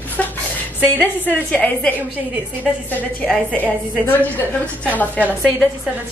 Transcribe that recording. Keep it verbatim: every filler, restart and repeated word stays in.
سيداتي سادتي أعزائي مشاهدي، سيداتي سادتي أعزائي عزيزاتي، دابا دابا تغلط. يلا، سيداتي سادتي.